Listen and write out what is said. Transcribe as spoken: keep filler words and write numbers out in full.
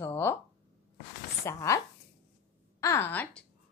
સાત, આઠ.